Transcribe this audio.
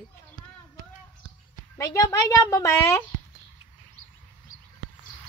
Mẹ dâm ấy dâm mà mẹ.